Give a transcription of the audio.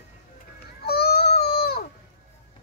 Oh!